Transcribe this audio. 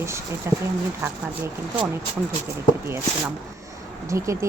এটাকে আমি ঢাকনা দিয়ে কিন্তু অনেকক্ষণ ঢেকে রেখে দিয়েছিলাম। ঢেকে দিয়ে।